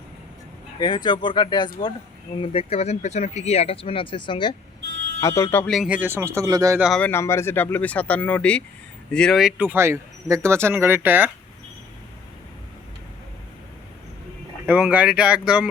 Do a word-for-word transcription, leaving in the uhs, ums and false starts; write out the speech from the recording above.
এই হচ্ছে ওপরকার ড্যাশবোর্ড এবং দেখতে পাচ্ছেন পেছনে কী কী অ্যাটাচমেন্ট আছে এর সঙ্গে। হাতল, টপলিং, হেজে সমস্তগুলো দেওয়া দেওয়া হবে। নাম্বার আছে ডাব্লিউ বি সাতান্ন D zero eight two five. দেখতে পাচ্ছেন গাড়ির টায়ার এবং গাড়িটা একদম।